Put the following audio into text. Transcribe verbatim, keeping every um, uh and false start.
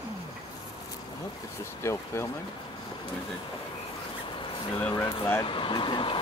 I hope this is still filming. Let me see. The little red light blinking.